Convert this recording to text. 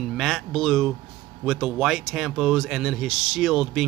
Matte blue with the white tampos and then his shield being